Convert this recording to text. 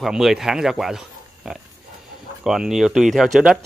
Khoảng 10 tháng ra quả rồi. Đấy. Còn nhiều tùy theo chứa đất.